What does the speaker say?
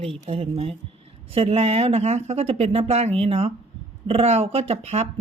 หลีบไปเห็นไหม เสร็จแล้วนะคะเขาก็จะเป็นนับร่างอย่างนี้เนาะ เราก็จะพับ